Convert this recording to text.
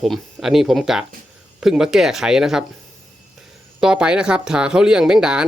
ผมอันนี้ผมกะเพิ่งมาแก้ไขนะครับ ต่อไปนะครับถ้าเขาเลี้ยงแมงดา